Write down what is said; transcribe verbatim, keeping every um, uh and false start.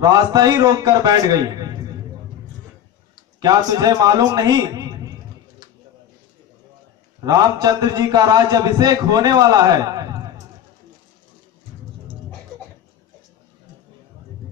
रास्ता ही रोक कर बैठ गई। क्या तुझे मालूम नहीं रामचंद्र जी का राज्य अभिषेक होने वाला है?